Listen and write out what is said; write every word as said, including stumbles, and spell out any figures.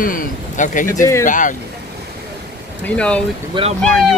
And Okay, he just then- bowed you. You know, without Martin, you.